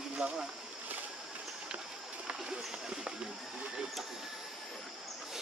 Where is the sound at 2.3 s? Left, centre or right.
Centre.